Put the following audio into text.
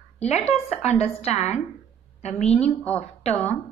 Let us understand the meaning of term.